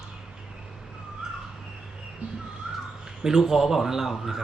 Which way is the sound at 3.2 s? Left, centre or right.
Centre.